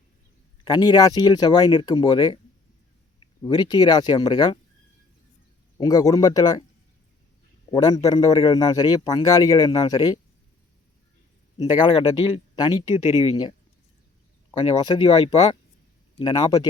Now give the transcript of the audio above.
கன்னி ராசியில் செவ்வாய் நிற்கும்போது விருச்சிக ராசி அன்பர்கள் உங்கள் குடும்பத்தில் உடன் பிறந்தவர்கள் இருந்தாலும் சரி, பங்காளிகள் இருந்தாலும் சரி, இந்த காலகட்டத்தில் தனித்து தெரிவிங்க. கொஞ்சம் வசதி வாய்ப்பாக இந்த 40.